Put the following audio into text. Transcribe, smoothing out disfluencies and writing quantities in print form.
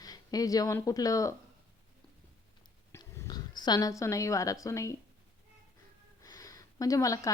हे जेवण कुठलं सणाचं नाही, वाराचं नाही. म्हणजे मला काय.